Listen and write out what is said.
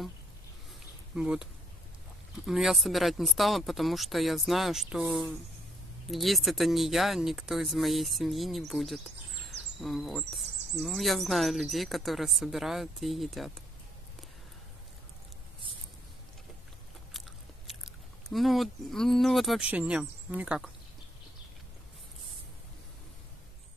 Вот. Но я собирать не стала, потому что я знаю, что есть это не я, никто из моей семьи не будет. Вот. Ну, я знаю людей, которые собирают и едят. Ну вот вообще не, никак.